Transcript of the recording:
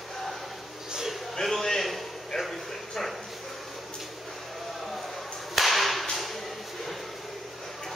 Middle in, everything. Turn.